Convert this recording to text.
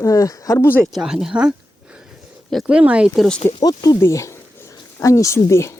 гарбузи тягне, га? Як ви маєте рости от туди, а не сюди.